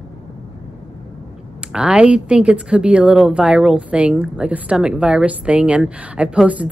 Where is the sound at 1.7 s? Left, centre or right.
Centre.